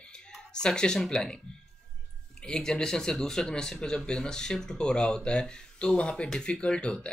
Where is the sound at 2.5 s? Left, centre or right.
Centre.